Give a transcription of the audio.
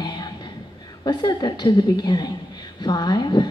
And let's add that to the beginning. 5.